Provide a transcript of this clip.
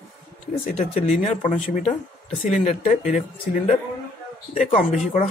ঠিক আছে, এটা হচ্ছে লিনিয়ার পটেনশিওমিটার, এটা সিলিন্ডার টাইপ, এরকম সিলিন্ডার দিয়ে কম বেশি করা।